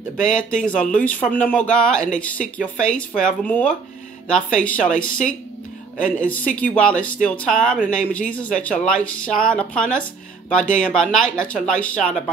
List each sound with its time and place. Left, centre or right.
0.2 s speech: centre